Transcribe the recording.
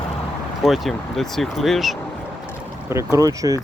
Потім до цих лиж прикручується.